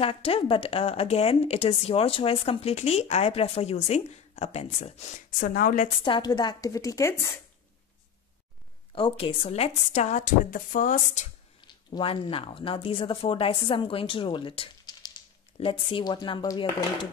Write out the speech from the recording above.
But again, it is your choice completely. I prefer using a pencil. So now let's start with the activity, kids. Okay, so let's start with the first one now. Now these are the four dices. I'm going to roll it. Let's see what number we are going to